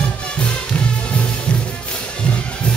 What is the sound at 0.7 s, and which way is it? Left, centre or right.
Music, left.